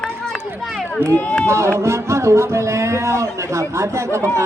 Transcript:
ยิงเข้าประตูไปแล้วนะครับ หาแจ้งกรรมการ